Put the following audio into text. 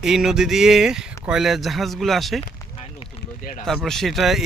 এই নদী দিয়ে কয়লার জাহাজগুলো আসে, তারপর সেটা।